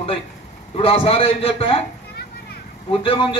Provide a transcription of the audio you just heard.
ఉంటాయి. ఇప్పుడు ఆ సార్ ఏం చెప్పా, ఉద్యమం.